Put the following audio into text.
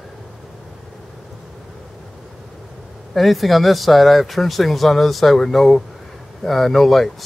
Anything on this side, I have turn signals on the other side with no lights.